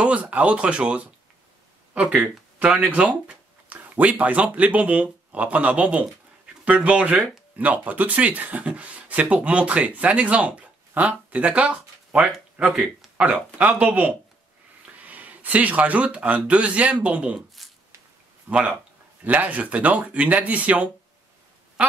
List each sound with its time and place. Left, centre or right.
0.0 s speech: right
17.6 s a sound: centre
18.5 s speech: centre